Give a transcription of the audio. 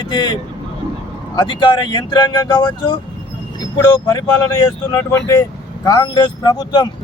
అధికార యంత్రాంగం కావచ్చు, ఇప్పుడు పరిపాలన చేస్తున్నటువంటి కాంగ్రెస్ ప్రభుత్వం.